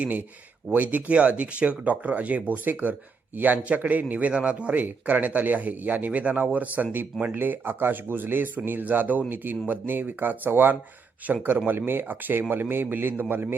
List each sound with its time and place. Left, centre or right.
0.0 s speech: right